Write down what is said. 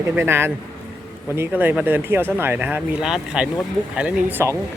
กันไปนาน วันนี้ก็เลยมาเดินเที่ยวซะหน่อยนะฮะ มีร้านขายโน้ตบุ๊กขายแล้วนี่สอง